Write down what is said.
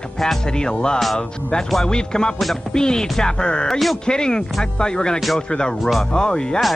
Capacity to love. That's why we've come up with a beanie chopper. Are you kidding? I thought you were gonna go through the roof. Oh, yeah.